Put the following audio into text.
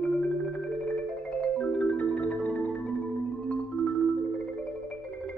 (no speech)